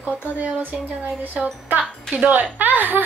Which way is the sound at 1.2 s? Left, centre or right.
Right.